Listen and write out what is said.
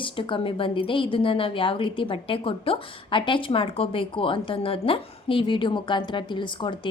ಇಷ್ಟು ಕಮ್ಮಿ ಬಂದಿದೆ. ಇದನ್ನು ನಾವು ಯಾವ ರೀತಿ ಬಟ್ಟೆ ಕೊಟ್ಟು ಅಟ್ಯಾಚ್ ಮಾಡ್ಕೋಬೇಕು ಅಂತ ಅನ್ನೋದನ್ನ ಈ ವಿಡಿಯೋ ಮುಖಾಂತರ ತಿಳಿಸ್ಕೊಡ್ತೀನಿ.